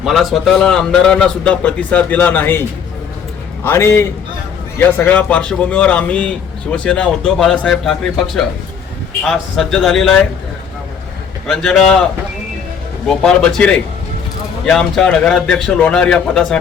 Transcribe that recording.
मला स्वतःला आमदारांना सुद्धा प्रतिसाद दिला नाही आणि या सगळ्या पार्श्वभूमीवर आम्ही शिवसेना उद्धव बाळासाहेब ठाकरे पक्ष हा सज्ज झालेला आहे. रंजना गोपाळ बच्छिरे या आमच्या नगराध्यक्ष लोणार या पदासाठी.